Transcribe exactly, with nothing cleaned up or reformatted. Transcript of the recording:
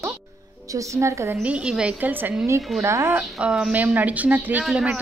చూస్తున్నారు కదండి, ఈ వెహికల్స్ అన్నీ కూడా మేము నడిచిన త్రీ కిలోమీటర్స్.